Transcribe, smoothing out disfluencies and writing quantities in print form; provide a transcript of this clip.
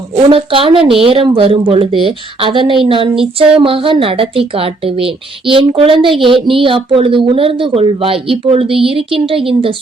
உனக்கான நேரம் வரும் பொழுது அதனை நான் நிச்சயமாக நடத்தி காட்டுவேன். என் குழந்தையே, நீ அப்பொழுது உணர்ந்து கொள்வாய். இப்பொழுது இருக்கின்ற இந்த